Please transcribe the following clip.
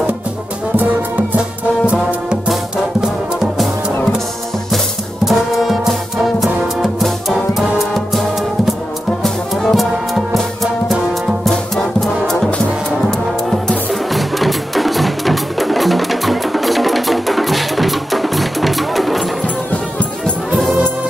(no speech)